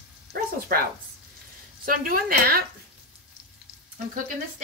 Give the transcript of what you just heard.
Brussels sprouts. So I'm doing that. I'm cooking the steak.